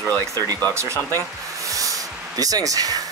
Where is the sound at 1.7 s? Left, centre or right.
Right.